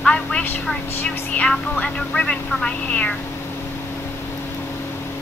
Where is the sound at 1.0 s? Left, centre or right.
Centre.